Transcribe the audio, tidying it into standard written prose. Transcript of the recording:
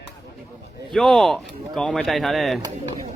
ရော့ကောင်းမဲ့တိုက်ထားတယ်။